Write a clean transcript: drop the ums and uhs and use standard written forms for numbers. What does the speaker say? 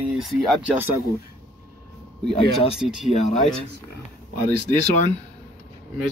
Si adjust kuphi? We adjust it here, right? Yes. What is this one?